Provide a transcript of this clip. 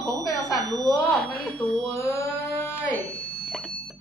ผมเป็นสั่นลูกไม่ตูเอ้ย